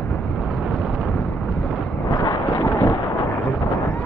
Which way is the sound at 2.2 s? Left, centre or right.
Left.